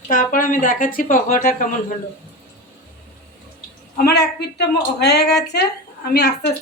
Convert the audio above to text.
তারপর আমি দেখাচ্ছি পকোড়াটা কেমন হলো। আমার এক পিঠটা হয়ে গেছে, আমি আস্তে আস্তে।